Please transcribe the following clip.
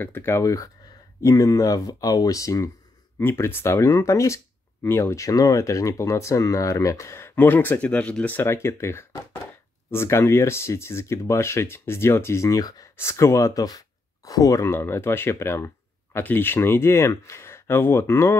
Как таковых именно в Аосень не представлено. Там есть мелочи, но это же не полноценная армия. Можно, кстати, даже для сорокет их законверсить, закитбашить, сделать из них скватов Хорна. Это вообще прям отличная идея. Вот, но